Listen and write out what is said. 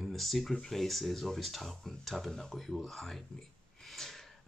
In the secret places of his tabernacle, he will hide me.